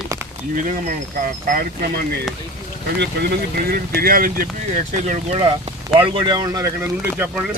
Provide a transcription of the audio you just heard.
ఈ విధంగా మనం కార్యక్రమాన్ని 10 మంది ప్రజలకు తెలియాలని చెప్పి ఎక్సైజ్ వాళ్ళు కూడా ఏమన్నారు, ఎక్కడ నుండి చెప్పండి.